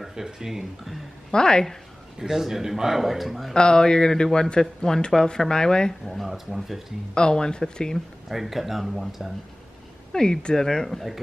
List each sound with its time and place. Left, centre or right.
0.1 s a man's voice: centre
1.3 s a man's voice: centre
2.1 s a man's voice: centre
3.5 s a man's voice: centre
6.2 s speech: centre
7.2 s a man's voice: left
8.3 s speech: centre
10.1 s speech: centre